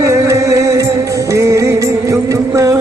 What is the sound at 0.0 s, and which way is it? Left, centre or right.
Music, right.